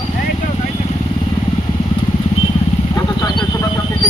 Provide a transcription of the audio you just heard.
Motorcycle শুভাকাঙ্ক্ষী।